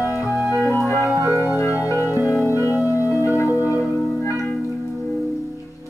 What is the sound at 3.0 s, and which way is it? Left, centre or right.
Music, left.